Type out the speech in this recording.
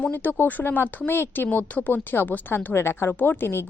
সমন্বিত কৌশলের মাধ্যমে একটি মধ্যপন্থী অবস্থান ধরে রাখার উপর তিনি।